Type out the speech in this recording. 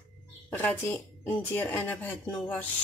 غادي ندير أنا بهاد النوار.